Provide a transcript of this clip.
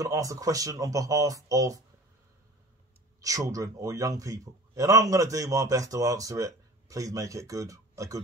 Going to ask a question on behalf of children or young people, and I'm going to do my best to answer it. Please make it good, a good.